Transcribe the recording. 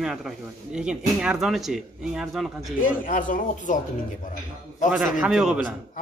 Ming atrofga boradi. Lekin eng arzonichi? Eng arzoni qanchaga boradi? Eng arzoni 36 mingga boradi. Kvadrat hamma yo'g'i bilan.